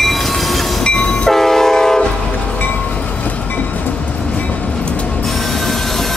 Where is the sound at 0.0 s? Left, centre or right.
Centre.